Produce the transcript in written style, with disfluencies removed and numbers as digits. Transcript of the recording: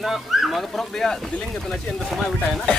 Magh Porob reya diling ge tana chi, endo somoy beta ena.